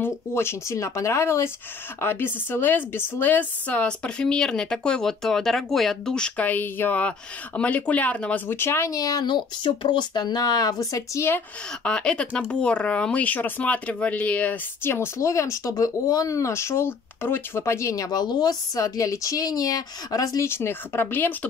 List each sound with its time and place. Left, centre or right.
0.0 s a woman's voice: left; by 6.4 s centre
6.4 s speech: left
8.5 s speech: left
8.9 s speech: left
9.2 s speech: left
11.8 s a woman's voice: centre
14.9 s speech: left
20.4 s speech: left